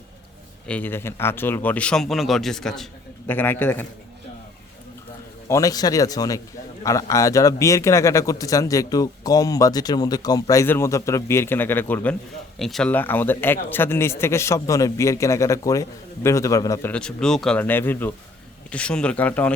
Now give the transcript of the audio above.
এই যে দেখেন আঁচল, বডি সম্পূর্ণ গর্জিয়াস কাজ। দেখেন আরেকটা দেখেন, অনেক শাড়ি আছে অনেক। আর যারা বিয়ের কেনাকাটা করতে চান, যে একটু কম বাজেটের মধ্যে কম প্রাইসের মধ্যে আপনারা বিয়ের কেনাকাটা করবেন, ইনশাল্লাহ আমাদের এক ছাদের নিচ থেকে সব ধরনের বিয়ের কেনাকাটা করে বের হতে পারবেন আপনারা। এটা হচ্ছে blue colour, navy blue, এটা সুন্দর কালারটা অনেক।